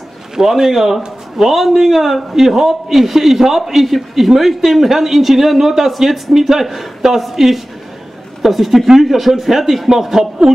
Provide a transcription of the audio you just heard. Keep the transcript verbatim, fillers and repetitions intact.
Warninger, Warninger, ich hab, ich, ich hab, ich, ich möchte dem Herrn Ingenieur nur das jetzt mitteilen, dass ich, dass ich die Bücher schon fertig gemacht habe.